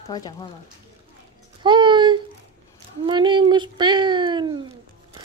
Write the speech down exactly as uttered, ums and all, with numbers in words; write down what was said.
他会讲话吗？ Hi, my name is Ben.